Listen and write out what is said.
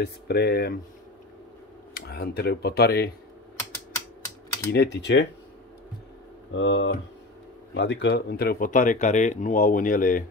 Despre întrerupătoare kinetice, adică întrerupătoare care nu au în ele